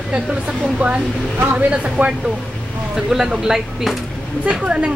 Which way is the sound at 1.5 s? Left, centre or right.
Right.